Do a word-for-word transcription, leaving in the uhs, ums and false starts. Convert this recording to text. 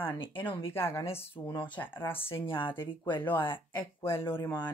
Anni e non vi caga nessuno, cioè rassegnatevi, quello è e quello rimane.